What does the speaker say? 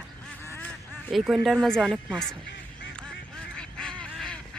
এই কইন্ডার মাঝে অনেক মাছ হয়।